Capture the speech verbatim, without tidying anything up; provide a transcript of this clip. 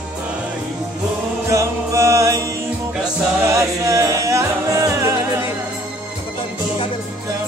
Kambaimo kasaeanna.